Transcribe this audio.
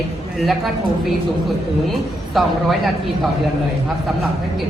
และก็โทรฟรีสูงสุดถึง 200 นาทีต่อเดือนเลยครับสำหรับแพ็กเกจ